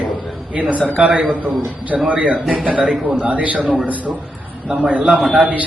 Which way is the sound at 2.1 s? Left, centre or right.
Centre.